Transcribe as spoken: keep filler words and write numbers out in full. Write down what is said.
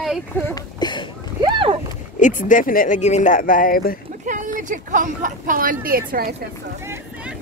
Like, yeah. It's definitely giving that vibe. We can legit come on dates right here. So.